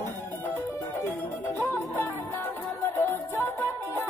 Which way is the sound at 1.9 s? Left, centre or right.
Left.